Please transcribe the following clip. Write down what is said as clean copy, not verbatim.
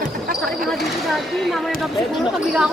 Sakit nga dito dati. Mamaya gabi siguro pag ako.